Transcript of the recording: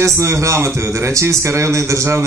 Почесною грамотою Дергачівської районної державної.